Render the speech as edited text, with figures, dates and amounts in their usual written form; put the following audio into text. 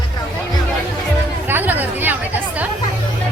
राजूला गर्दी नाही आवडत जास्त.